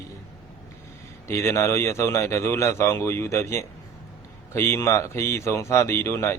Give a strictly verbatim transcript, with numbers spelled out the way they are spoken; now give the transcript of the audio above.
ဒေသနာတော်၏အဆုံး၌ တစိုးလက်ဆောင်ကိုယူသဖြင့် ခရီးမှခရီးဆုံးစသည်တို့၌